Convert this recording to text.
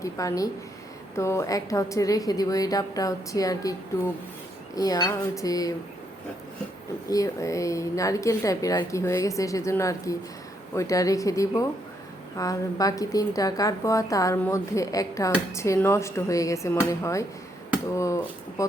পানি। তো একটা হচ্ছে রেখে দিব। এই ডাবটা হচ্ছে আর কি একটু হচ্ছে এই নারকেল টাইপের আর কি হয়ে গেছে, সেজন্য আর কি ওইটা রেখে দিব। আর বাকি তিনটা কাটবো, তার মধ্যে একটা হচ্ছে নষ্ট হয়ে গেছে মনে হয়। তো।